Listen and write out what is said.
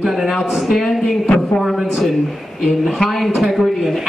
Done an outstanding performance in high integrity and